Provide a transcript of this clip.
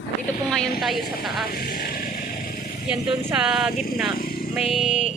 Dito po ngayon tayo sa taas. Yan doon sa gitna, may